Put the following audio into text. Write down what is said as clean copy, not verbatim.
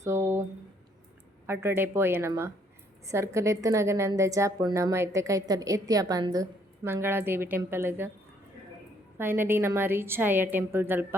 So ಆಟೋಡೆ ಪೋಯೆ ನಮ. Circle ಎತ್ತುನಗ ಅಂದಾಜ್ ಆಪುಂಡು ನಮ ಇತ್ತೆ ಕೈತಲ್ ಎತ್ತಿಯ ಪಂದ್ ಮಂಗಳಾದೇವಿ ಟೆಂಪಲ್ಗ್. ಫೈನಲಿ ನಮ ರೀಚ್ ಆಯ ಟೆಂಪಲ್ ದಲ್ಪ.